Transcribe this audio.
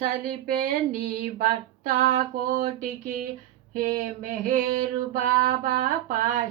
సలిపే నీ భక్తా కోటికి హే మెహేరు బాబా.